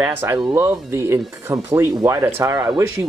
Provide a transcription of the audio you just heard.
I love the incomplete white attire. I wish he